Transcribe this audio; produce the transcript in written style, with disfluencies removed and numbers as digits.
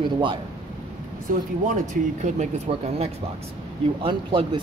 the wire. So if you wanted to, you could make this work on an Xbox. You unplug this.